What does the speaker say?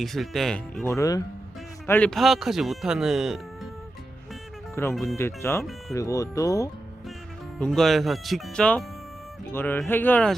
있을 때 이거를 빨리 파악하지 못하는 그런 문제점, 그리고 또 농가에서 직접 이거를 해결하지.